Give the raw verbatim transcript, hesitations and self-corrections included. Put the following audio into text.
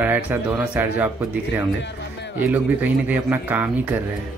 Right side दोनों side जो आपको दिख रहे होंगे, ये लोग भी कहीं ना कहीं अपना काम ही कर रहे हैं।